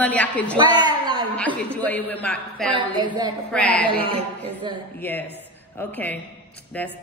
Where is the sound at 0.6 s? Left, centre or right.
Centre.